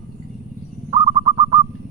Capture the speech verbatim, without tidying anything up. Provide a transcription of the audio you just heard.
(no speech)